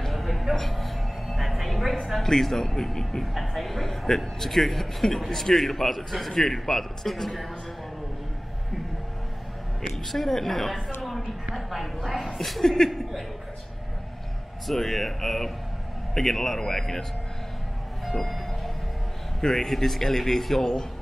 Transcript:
I was like, nope. That's how you break stuff. Please don't. That's how you break stuff. That security deposits. Security deposits. Yeah, you say that now. Yeah, but I still don't want to be cut by glass. So yeah, again, a lot of wackiness. So, you ready to hit this elevator?